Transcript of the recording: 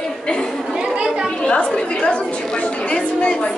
Аз като ви казвам, че ще действаме.